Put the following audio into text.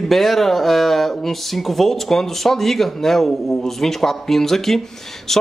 Libera uns 5 volts quando só liga, né, os 24 pinos aqui. Só